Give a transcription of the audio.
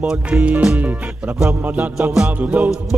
Money, but I come that a.